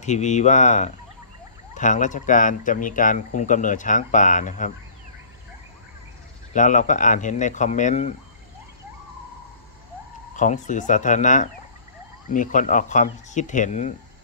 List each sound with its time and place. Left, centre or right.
0.0 s speech: centre
6.5 s speech: centre
10.3 s speech: centre